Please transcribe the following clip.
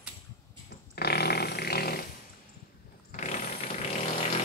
(no speech)